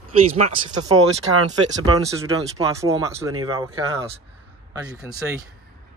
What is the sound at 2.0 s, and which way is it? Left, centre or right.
Speech, centre.